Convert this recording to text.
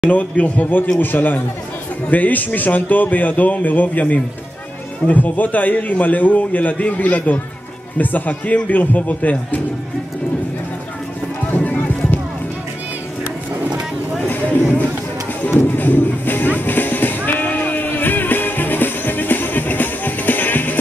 ברחובות ירושלים, ואיש משענתו בידו מרוב ימים. ורחובות העיר ימלאו ילדים וילדות, משחקים ברחובותיה.